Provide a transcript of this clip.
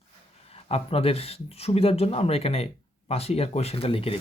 আপনাদের সুবিধার জন্য আমরা এখানে পাশে ইয়ার কোয়েশ্চেনটা লিখে।